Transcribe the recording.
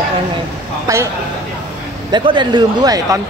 ไป แล้วก็เดินลืมด้วยตอน